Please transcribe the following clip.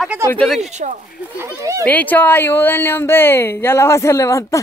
Bicho, ayúdenle, hombre. Ya la va a hacer levantar.